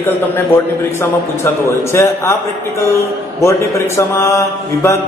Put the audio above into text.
તમને બોર્ડની પરીક્ષામાં પૂછાતું હોય છે. આ પ્રેક્ટિકલ બોર્ડની પરીક્ષામાં વિભાગ